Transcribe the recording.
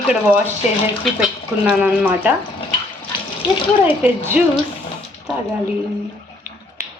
ఇక్కడ వాష్ చేసేసి పెట్టుకున్నాను అనమాట. ఎప్పుడైతే జ్యూస్ తాగాలి.